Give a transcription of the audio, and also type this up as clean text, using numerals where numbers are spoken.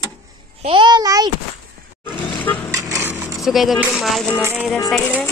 हे light. So guys अभी ये माल बना रहे हैं इधर साइड में।